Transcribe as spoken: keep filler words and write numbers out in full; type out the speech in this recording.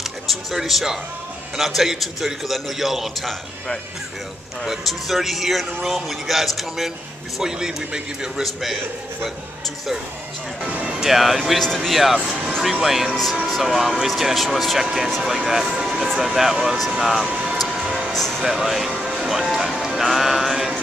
At two thirty sharp. And I'll tell you two thirty because I know y'all on time. Right. You know, Right. But two thirty here in the room, when you guys come in, before you leave, we may give you a wristband, but two thirty. Excuse me. Yeah, we just did the uh, pre-weigh-ins, so um, we just get our shorts checked in, stuff like that. That's what that was, and um, this is at like, what time? nine.